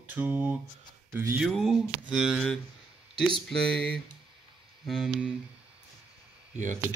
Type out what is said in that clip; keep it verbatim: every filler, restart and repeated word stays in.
To view the display, um, you have the